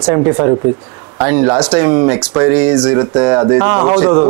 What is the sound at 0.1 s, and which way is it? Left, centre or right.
Speech, right.